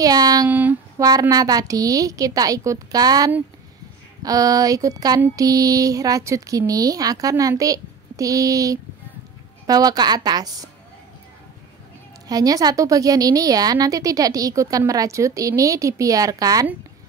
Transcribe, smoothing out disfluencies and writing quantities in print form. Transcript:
Yang warna tadi kita ikutkan di rajut gini agar nanti dibawa ke atas. Hanya satu bagian ini ya, nanti tidak diikutkan merajut, ini dibiarkan.